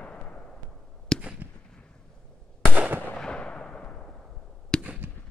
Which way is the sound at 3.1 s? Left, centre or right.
Centre.